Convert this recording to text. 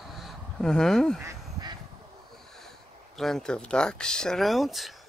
Plenty of ducks around.